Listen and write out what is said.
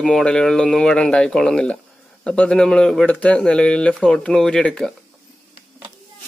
മോഡലുകളിലൊന്നും ഇവിടെ ഉണ്ടായിക്കോണമെന്നില്ല. അപ്പോൾ അത് നമ്മൾ ഇവിടുത്തെ നിലവിലെ ഫ്ലോട്ടിന് ഊരിയെടുക്കുക.